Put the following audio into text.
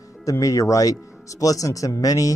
The meteorite splits into many